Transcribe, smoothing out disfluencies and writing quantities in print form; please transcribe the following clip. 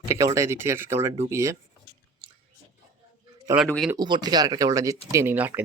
কেবলটা এদিক থেকে একটা কেবলটা ঢুকিয়ে কিন্তু উপর থেকে আরেকটা কেবলটা দিয়ে টেনে কিন্তু আটকে।